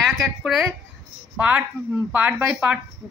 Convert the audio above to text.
এক এক করে part by part.